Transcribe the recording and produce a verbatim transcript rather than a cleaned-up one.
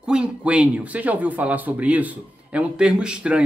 Quinquênio. Você já ouviu falar sobre isso? É um termo estranho.